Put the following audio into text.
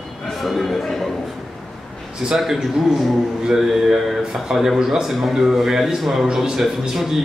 Il fallait mettre le ballon au fond. C'est ça que du coup vous allez faire travailler à vos joueurs, c'est le manque de réalisme. Aujourd'hui, c'est la finition qui